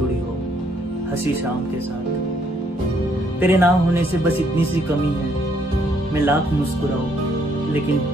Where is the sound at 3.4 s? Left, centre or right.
Centre.